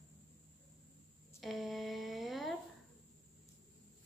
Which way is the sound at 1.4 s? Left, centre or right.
Centre.